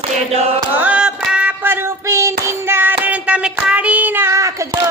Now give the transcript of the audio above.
પેઢો. પાપ રૂપી નિંદારણ તમે કાઢી નાખજો.